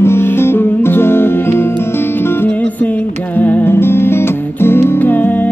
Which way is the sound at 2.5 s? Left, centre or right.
Left.